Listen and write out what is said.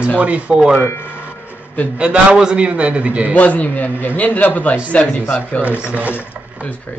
24. And that wasn't even the end of the game. It wasn't even the end of the game. He ended up with like 75 kills or something. It was crazy.